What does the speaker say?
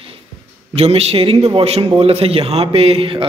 जो मैं शेयरिंग पे वॉशरूम बोल रहा था, यहाँ पे।